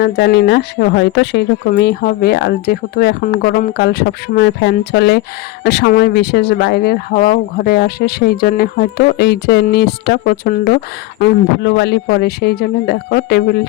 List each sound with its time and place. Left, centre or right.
0.0 s speech: left